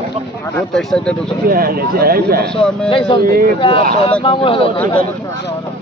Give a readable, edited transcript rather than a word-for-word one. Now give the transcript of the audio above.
ବହୁତ ଏକ୍ସାଇଟେଡ୍ ଅଛୁ। ଏ ବର୍ଷ ଆମେ 2 ବର୍ଷ ହେଲା କଣ୍ଟିନ୍ୟୁ ଚାଲିଛୁ।